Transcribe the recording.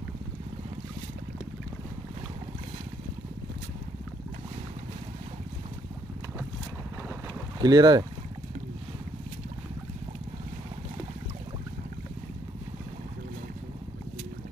Clear है?